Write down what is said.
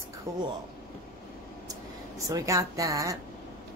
Cool. So we got that.